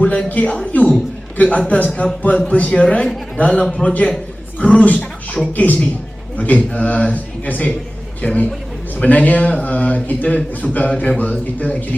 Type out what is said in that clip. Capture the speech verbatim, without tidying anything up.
Kumpulan K R U ke atas kapal persiaran dalam projek Cruise Showcase ni? Okey, uh, terima kasih, Cik Ami. Sebenarnya uh, kita Suka Travel, kita actually.